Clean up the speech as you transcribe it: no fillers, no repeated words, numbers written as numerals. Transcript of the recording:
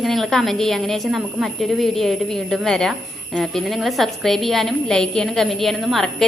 നിങ്ങൾ കമൻറ്റ് ചെയ്യുക. അങ്ങനെ വെച്ചാൽ നമുക്ക് മറ്റൊരു വീഡിയോ ആയിട്ട് വീണ്ടും വരാം. പിന്നെ നിങ്ങൾ സബ്സ്ക്രൈബ് ചെയ്യാനും ലൈക്ക് ചെയ്യാനും കമൻറ്റ് ചെയ്യാനൊന്നും മറക്കരുത്.